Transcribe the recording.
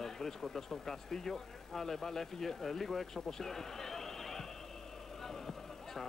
Βρίσκοντας τον Καστίγιο, αλλά η μπάλα έφυγε λίγο έξω όπως είδατε.